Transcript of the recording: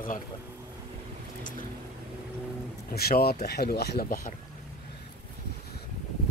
غارة. وشواطئ حلو، أحلى بحر.